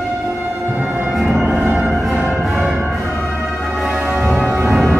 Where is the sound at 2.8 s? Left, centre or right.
Right.